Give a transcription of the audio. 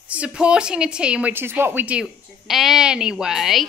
Supporting a team, which is what we do anyway.